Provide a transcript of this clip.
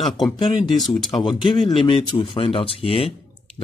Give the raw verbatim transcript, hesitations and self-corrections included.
Now comparing this with our given limit, we find out here.